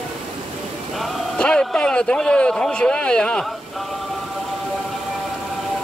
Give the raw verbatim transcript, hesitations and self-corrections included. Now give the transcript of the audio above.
太棒了，同学同学爱哈。